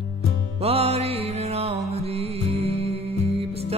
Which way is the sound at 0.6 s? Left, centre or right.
Centre.